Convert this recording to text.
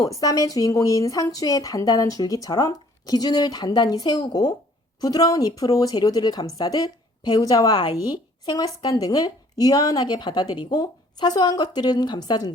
쌈의 주인공인 상추의 단단한 줄기처럼 기준을 단단히 세우고 부드러운 잎으로 재료들을 감싸듯 배우자와 아이, 생활습관 등을 유연하게 받아들이고 사소한 것들은 감싸준다.